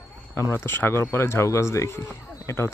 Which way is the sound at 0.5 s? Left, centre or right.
Left.